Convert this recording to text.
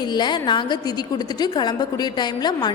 இல்லை. நாங்கள் திதி கொடுத்துட்டு கிளம்பக்கூடிய டைமில்.